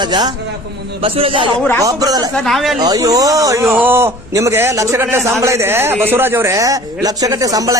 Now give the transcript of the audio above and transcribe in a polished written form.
Basavaraj ಒಬ್ರದಲ್ಲ. Sir, ನಾವೇ ಅಲ್ಲಿ ಅಯ್ಯೋ ಅಯ್ಯೋ, ನಿಮಗೆ ಲಕ್ಷಗಟ್ಟಲೆ ಸಂಬಳ ಇದೆ ಬಸವರಾಜ್ ಅವರೇ, ಲಕ್ಷಗಟ್ಟಲೆ ಸಂಬಳ.